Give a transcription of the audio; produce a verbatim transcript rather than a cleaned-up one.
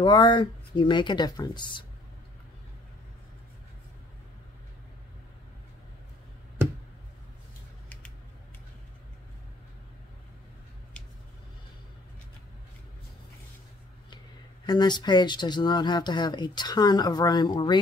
Are, you make a difference. And this page does not have to have a ton of rhyme or reason.